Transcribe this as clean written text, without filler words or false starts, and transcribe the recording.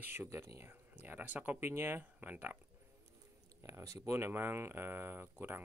Sugarnya. Ya, rasa kopinya mantap. Ya, meskipun memang kurang.